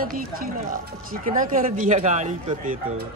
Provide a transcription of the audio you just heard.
चिकना कर दिया गाड़ी को ते तो।